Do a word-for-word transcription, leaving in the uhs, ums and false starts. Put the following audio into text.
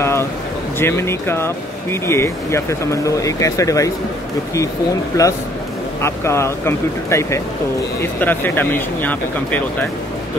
Gemini का P D A या फिर समझ लो एक ऐसा डिवाइस जो कि फ़ोन प्लस आपका कंप्यूटर टाइप है, तो इस तरह से डायमेंशन यहाँ पे कंपेयर होता है। तो।